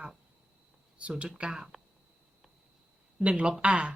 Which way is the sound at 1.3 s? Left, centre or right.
Centre.